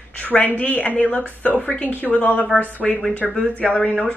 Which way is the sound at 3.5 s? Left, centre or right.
Left.